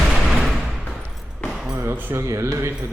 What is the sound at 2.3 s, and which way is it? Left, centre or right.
Speech, right.